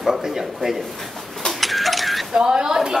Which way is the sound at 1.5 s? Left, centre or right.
Centre.